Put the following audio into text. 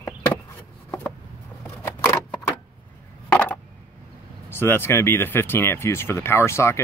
So that's going to be the 15 amp fuse for the power socket.